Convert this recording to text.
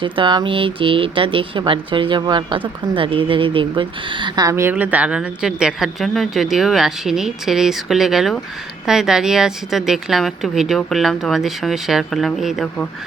তো আমি এই যে এটা দেখে বাড়ি চলে যাবো, আর কতক্ষণ দাঁড়িয়ে দাঁড়িয়ে দেখবো। আমি এগুলো দাঁড়ানোর জন্য, দেখার জন্য যদিও আসিনি, ছেলে স্কুলে গেল তাই দাঁড়িয়ে আছি। তো দেখলাম, একটু ভিডিও করলাম, তোমাদের সঙ্গে শেয়ার করলাম। এই দেখো।